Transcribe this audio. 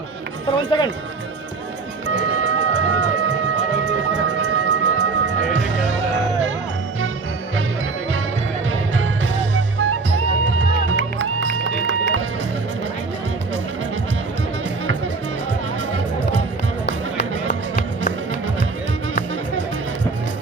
Sir, one second.